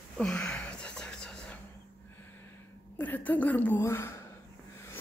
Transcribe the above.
Грета Гарбо.